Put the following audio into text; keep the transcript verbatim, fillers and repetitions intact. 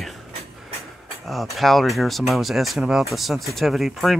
Uh, powder here. Somebody was asking about the sensitivity premium.